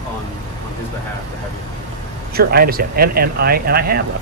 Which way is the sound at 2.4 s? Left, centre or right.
Right.